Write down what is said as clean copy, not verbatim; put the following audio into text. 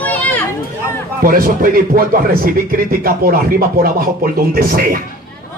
Por eso estoy dispuesto a recibir crítica por arriba, por abajo, por donde sea.